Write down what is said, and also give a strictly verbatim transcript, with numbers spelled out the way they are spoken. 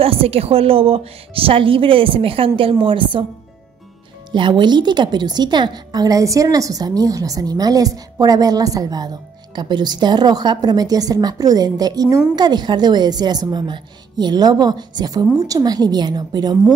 Se quejó el lobo, ya libre de semejante almuerzo. La abuelita y Caperucita agradecieron a sus amigos los animales por haberla salvado. Caperucita Roja prometió ser más prudente y nunca dejar de obedecer a su mamá. Y el lobo se fue mucho más liviano, pero muy